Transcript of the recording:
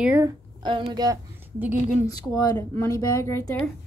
Here, and we got the Googan Squad money bag right there.